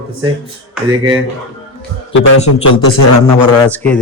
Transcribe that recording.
এদিকে প্রিপারেশন চলতেছে রান্না বাড়ার আজকে।